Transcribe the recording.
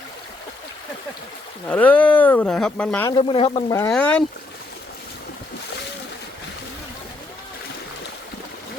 มาเด้อมาหน่อยครับมันหมานครับมื้อนี้ครับมันหมาน